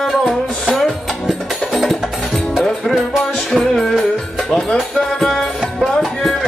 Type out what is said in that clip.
Olsun. Ömrüm aşkı balım demem bak.